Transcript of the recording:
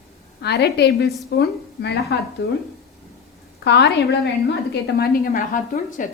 அரை table spoon மிளகாத்தூள். காரம் எவ்வளோ வேணுமோ அதுக்கேற்ற மாதிரி நீங்கள் மிளகாத்தூள் சேர்த்து.